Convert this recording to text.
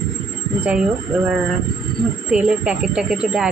যাই হোক, এবার তেলের প্যাকেটটা কেটে।